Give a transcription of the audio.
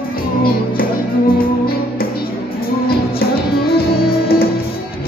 Sungguh candu, sungguh candu.